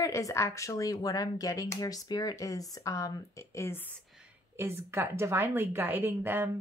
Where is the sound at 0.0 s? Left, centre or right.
Left.